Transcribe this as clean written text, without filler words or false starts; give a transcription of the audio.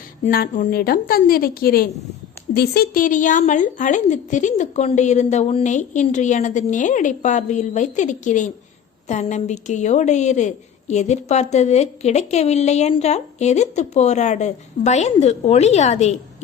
நான் உன்னிடம் தந்திருக்கிறேன். திசை தெரியாமல் அலைந்து திரிந்து கொண்டு இருந்த உன்னை இன்று எனது நேரடி பார்வையில் வைத்திருக்கிறேன். தன்னம்பிக்கையோடு இரு. எதிர்பார்த்தது கிடைக்கவில்லை என்றால் எதிர்த்து போராடு. பயந்து ஒளியாதே.